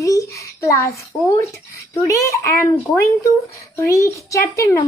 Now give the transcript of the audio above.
Class 4th. Today I am going to read chapter number